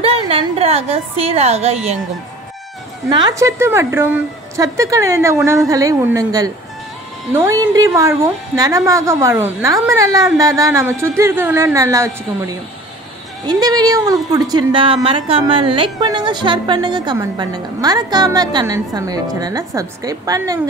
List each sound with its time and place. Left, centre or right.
0.0 s a woman's voice: right
3.1 s a woman's voice: centre
13.5 s a woman's voice: centre